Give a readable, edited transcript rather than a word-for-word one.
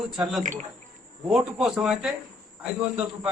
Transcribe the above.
చల్లదు కూడా. ఓటు కోసం అయితే 500 రూపాయలు.